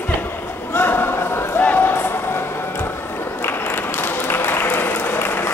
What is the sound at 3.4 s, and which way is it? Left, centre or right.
Applause, left.